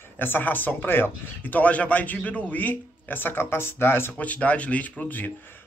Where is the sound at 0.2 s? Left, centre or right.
Left.